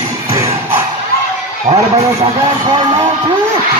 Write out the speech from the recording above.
Alvarez again for long two.